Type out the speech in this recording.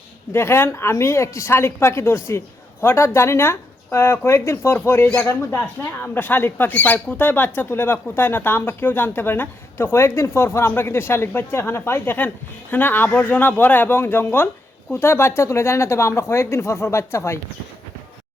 দেখেন, আমি একটি শালিক পাখি ধরছি। হঠাৎ জানি না, কয়েকদিন পর পর এই জায়গার মধ্যে আসলে আমরা শালিক পাখি পাই। কোথায় বাচ্চা তুলে বা কোথায় না তা আমরা কেউ জানতে পারি না। তো কয়েকদিন পর পর আমরা কিন্তু শালিক বাচ্চা এখানে পাই। দেখেন, এখানে আবর্জনা ভরা এবং জঙ্গল, কোথায় বাচ্চা তুলে জানি না, তবে আমরা কয়েকদিন পর পর বাচ্চা পাই।